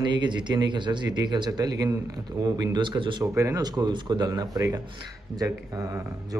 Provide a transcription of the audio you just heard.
नहीं कि GTA नहीं खेल सकता, GTA खेल सकता है, लेकिन वो विंडोज़ का जो सॉफ्टवेयर है ना उसको डालना पड़ेगा। जो।